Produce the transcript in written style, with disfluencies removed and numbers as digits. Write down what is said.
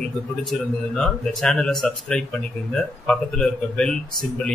உங்களுக்கு பிடிச்சிருந்ததுன்னா இந்த சேனலை சப்ஸ்கிரைப் பண்ணிக்கோங்க. பக்கத்துல இருக்க பெல் சிம்பிள்.